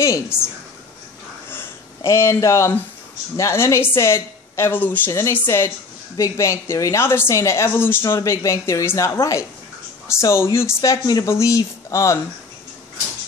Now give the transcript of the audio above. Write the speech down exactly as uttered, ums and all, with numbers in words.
Beings. And um, now, and then they said evolution. Then they said Big Bang Theory. Now they're saying that evolution or the Big Bang Theory is not right. So you expect me to believe um,